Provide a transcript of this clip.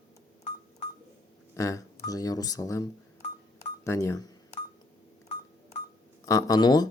Може, Єрусалим? Та ні. А, ано?